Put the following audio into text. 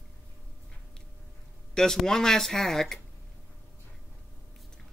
Does one last hack.